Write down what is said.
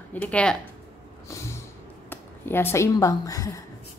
Jadi kayak ya seimbang.